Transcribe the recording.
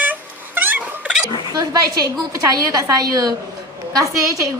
So sebab cikgu percaya kat saya. Terima kasih, cikgu.